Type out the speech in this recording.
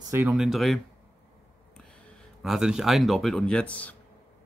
10 um den Dreh. Und hatte nicht einen doppelt und jetzt.